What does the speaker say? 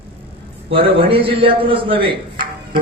परभणी जिल्ह्यातूनच नव्हे.